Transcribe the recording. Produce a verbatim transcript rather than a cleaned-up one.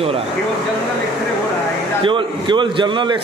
हो रहा है, केवल general x ray हो रहा है। केवल केवल जनरल।